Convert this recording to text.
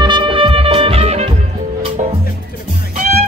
(no speech)